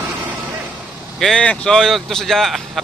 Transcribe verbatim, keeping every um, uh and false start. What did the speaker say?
Oke, so itu saja.